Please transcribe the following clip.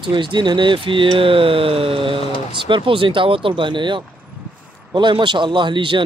متواجدين هنايا في superposé نتاع واد طلبه هنايا. والله ما شاء الله les jeunes.